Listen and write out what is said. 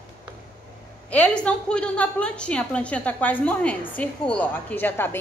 Eles não cuidam da plantinha, a plantinha tá quase morrendo. Circula, ó. Aqui já tá bem.